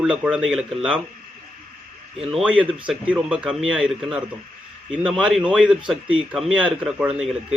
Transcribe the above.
உள்ள குழந்தைகளுக்கெல்லாம் நோய் எதிர்ப்பு சக்தி ரொம்ப கம்மியாக இருக்குன்னு அர்த்தம். இந்த மாதிரி நோய் எதிர்ப்பு சக்தி கம்மியாக இருக்கிற குழந்தைங்களுக்கு.